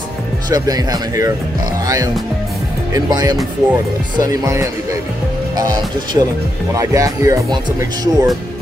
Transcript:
Chef Dane Hammond here. I am in Miami, Florida, sunny Miami, baby. Just chilling. When I got here, I wanted to make sure.